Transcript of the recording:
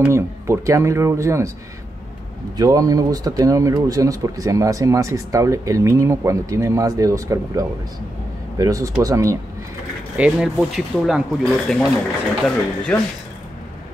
Mío. ¿Por qué a 1000 revoluciones? A mí me gusta tener 1000 revoluciones porque se me hace más estable el mínimo cuando tiene más de dos carburadores. Pero eso es cosa mía. En el bochito blanco yo lo tengo a 900 revoluciones.